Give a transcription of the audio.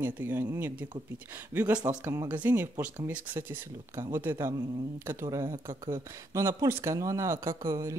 Нет, ее негде купить. В югославском магазине, в польском есть, кстати, селедка. Вот эта, которая как... Ну, она польская, но она как.